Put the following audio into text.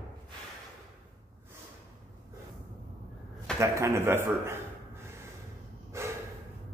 That kind of effort.